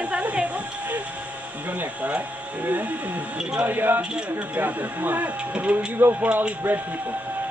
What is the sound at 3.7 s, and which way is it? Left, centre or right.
Speech, right.